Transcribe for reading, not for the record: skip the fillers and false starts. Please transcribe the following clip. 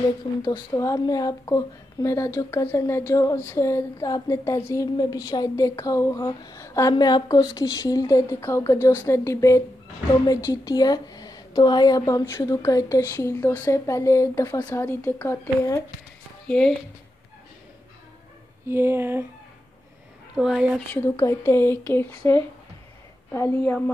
वालेकुम दोस्तों, अब मैं आपको मेरा जो कज़न है जो उसे आपने तहज़ीब में भी शायद देखा हो, हाँ, अब मैं आपको उसकी शील्ड दिखाऊंगा जो उसने डिबेटों में जीती है। तो आइए अब हम शुरू करते हैं शील्डों से। पहले एक दफ़ा सारी दिखाते हैं। ये है। तो आइए आप शुरू करते हैं एक एक से। पहली हम।